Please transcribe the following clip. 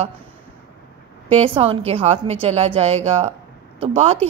पैसा उनके हाथ में चला जाएगा। तो बात ही।